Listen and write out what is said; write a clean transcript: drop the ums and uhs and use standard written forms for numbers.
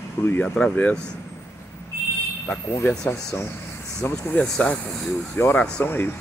Fluir através da conversação. Precisamos conversar com Deus, e a oração é isso.